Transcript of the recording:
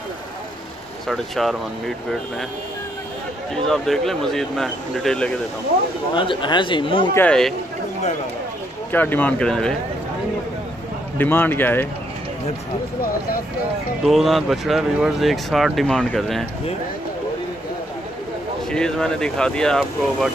4.5 मन meat weight में है। चीज़ आप देख लें, मज़ीद मैं डिटेल लेके देता हूँ। हाँ जी, हैं सी मुँह क्या है, क्या डिमांड करें वे? डिमांड क्या है? दो दांत बछड़ा है व्यूअर्स, 1.60 डिमांड कर रहे हैं। चीज़ मैंने दिखा दिया आपको।